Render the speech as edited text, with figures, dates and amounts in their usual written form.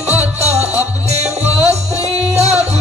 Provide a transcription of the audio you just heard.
माता अपने वस्त्र।